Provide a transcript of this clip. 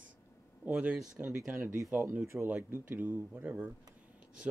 Or they're just going to be kind of default neutral, like doo-doo-doo, whatever.